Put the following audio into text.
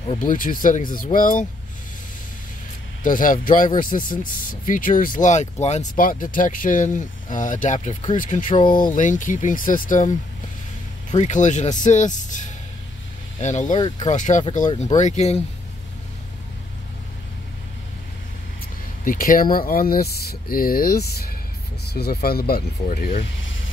Or Bluetooth settings as well. Does have driver assistance features like blind spot detection, adaptive cruise control, lane keeping system, pre-collision assist, and alert, cross traffic alert and braking. The camera on this is, as soon as I find the button for it here.